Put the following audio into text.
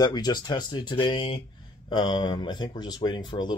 That we just tested today. I think we're just waiting for a little.